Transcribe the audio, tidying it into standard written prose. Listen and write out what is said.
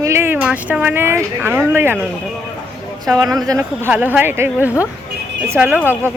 মিলে এই মাসটা মানে আনন্দই আনন্দ, সব আনন্দ যেন খুব ভালো হয় এটাই বলবো। তো চলো বক বক।